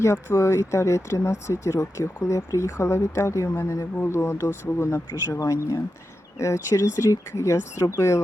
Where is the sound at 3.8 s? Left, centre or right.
Left.